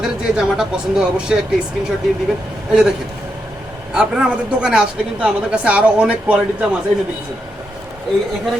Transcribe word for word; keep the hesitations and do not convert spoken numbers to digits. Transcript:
যে জামাটা পছন্দ হয় অবশ্যই একটা স্ক্রিনশট দিয়ে দিবেন। এই যে দেখেন, আপনারা আমাদের দোকানে আসলে কিন্তু আমাদের কাছে আরো অনেক কোয়ালিটির জামা আছে। এই যে দেখতেছেন, এই এখানে।